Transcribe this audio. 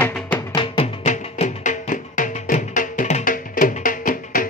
(no speech)